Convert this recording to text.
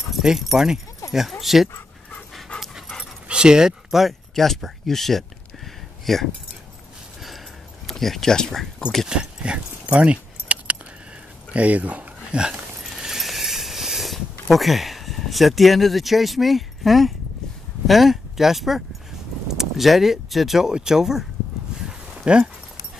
Hey, Barney. Yeah, sit. Sit. Jasper, you sit. Here. Here, Jasper. Go get that. Here. Barney. There you go. Yeah. Okay. Is that the end of the chase me? Huh? Huh? Jasper? Is that it? It's over? Yeah?